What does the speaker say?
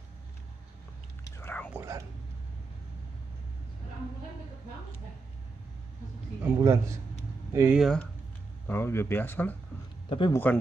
Suara ambulan. Suara ambulan deket banget ya. Masuk sini. Ambulans. Iya. Oh, ya biasa lah. Tapi bukan.